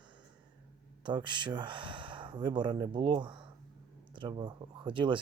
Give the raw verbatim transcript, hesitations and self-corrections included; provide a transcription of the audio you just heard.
Так що вибору не було. Треба, хотілося.